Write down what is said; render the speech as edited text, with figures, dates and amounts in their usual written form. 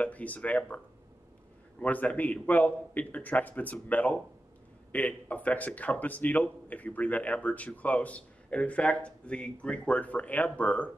That piece of amber. And what does that mean? Well, it attracts bits of metal. It affects a compass needle if you bring that amber too close. And in fact, the Greek word for amber,